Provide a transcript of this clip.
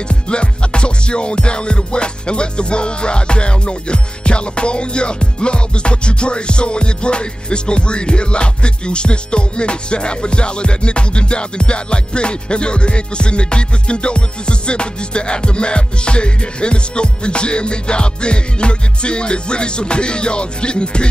Left, I toss you on down to the west and let the road ride down on you. California, love is what you crave, so on your grave. It's gonna read here live 50 who snitched on many. The half a dollar that nickel and dimed and died like Penny. And murder Inc. In the deepest condolences and sympathies to Aftermath and Shady. In the scope and Jimmy Iovine. You know your team, they really some peons getting